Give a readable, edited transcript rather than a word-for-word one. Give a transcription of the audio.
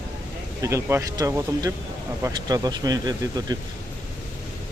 বিকেল 5টা প্রথম ট্রিপ, আর 5টা 10 মিনিটের দ্বিতীয় ট্রিপ।